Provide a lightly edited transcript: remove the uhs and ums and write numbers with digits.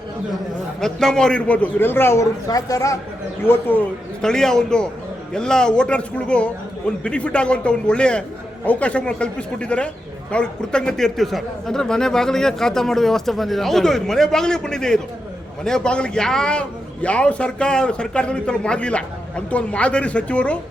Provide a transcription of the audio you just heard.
ರತ್ನಮ್ಮ ಅವರು ಇರ್ಬೋದು, ಇವರೆಲ್ಲರ ಅವರ ಸಹಕಾರ ಇವತ್ತು ಸ್ಥಳೀಯ ಒಂದು ಎಲ್ಲ ವೋಟರ್ಸ್ಗಳಿಗೂ ಒಂದು ಬೆನಿಫಿಟ್ ಆಗುವಂಥ ಒಂದು ಒಳ್ಳೆಯ ಅವಕಾಶವನ್ನು ಕಲ್ಪಿಸಿಕೊಟ್ಟಿದ್ದಾರೆ. ನಾವು ಅವ್ರಿಗೆ ಕೃತಜ್ಞತೆ ಇರ್ತೀವಿ ಸರ್. ಅಂದ್ರೆ ಮನೆ ಬಾಗಿಲಿಗೆ ಖಾತಾ ಮಾಡುವ ವ್ಯವಸ್ಥೆ ಬಂದಿದೆ ಅಂತ. ಹೌದು, ಇದು ಮನೆ ಬಾಗಿಲಿಗೆ ಬಂದಿದೆ. ಇದು ಮನೆ ಬಾಗಿಲಿಗೆ ಯಾವ ಯಾವ ಸರ್ಕಾರದಲ್ಲಿ ಈ ಥರ ಮಾಡಲಿಲ್ಲ ಅಂತ ಒಂದು ಮಾದರಿ ಸಚಿವರು.